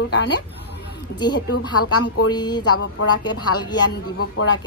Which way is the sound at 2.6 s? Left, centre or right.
Left.